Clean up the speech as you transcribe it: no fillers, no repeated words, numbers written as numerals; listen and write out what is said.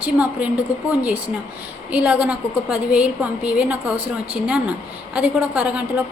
మా ఫ్రెండ్కు ఫోన్ చేసిన, ఇలాగ నాకు ఒక 10,000 పంపివే, నాకు అవసరం వచ్చింది అన్న. అది కూడా ఒక అరగంటలో.